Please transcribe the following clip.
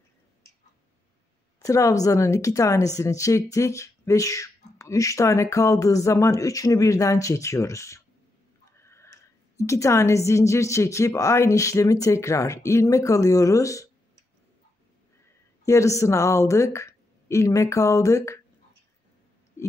Trabzanın 2 tanesini çektik ve şu 3 tane kaldığı zaman üçünü birden çekiyoruz. 2 tane zincir çekip aynı işlemi tekrar ilmek alıyoruz. Yarısını aldık, ilmek aldık.